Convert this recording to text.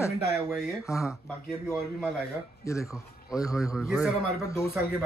आया हुआ है ये। हाँ हाँ। बाकी अभी और भी माल आएगा। ये देखो, ओए होए होए। ये सर हमारे पास 2 साल के।